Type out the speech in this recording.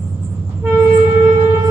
(no speech)